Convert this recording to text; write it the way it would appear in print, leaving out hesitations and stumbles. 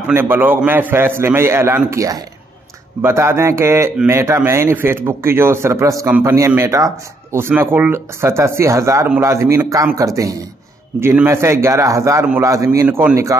अपने ब्लॉग में फैसले में ये ऐलान किया है। बता दें कि मेटा में यानी फेसबुक की जो सरपरस्त कंपनी है मेटा, उसमें कुल 87,000 मुलाजमीन काम करते हैं, जिनमें से 11,000 मुलाजमीन को निकाल।